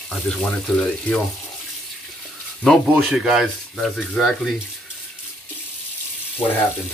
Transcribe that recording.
I just wanted to let it heal. No bullshit, guys. That's exactly what happened.